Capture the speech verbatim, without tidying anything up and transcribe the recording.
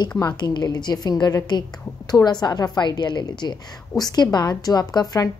एक मार्किंग ले लीजिए, फिंगर रख के थोड़ा सा रफ आइडिया ले लीजिए। उसके बाद जो आपका फ्रंट।